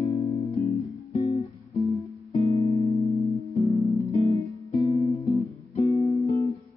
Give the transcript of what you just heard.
(no speech)